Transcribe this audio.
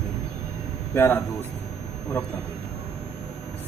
प्यारा दोस्त और अपना बेटा।